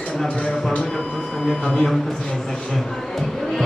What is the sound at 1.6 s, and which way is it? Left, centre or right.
Speech, left.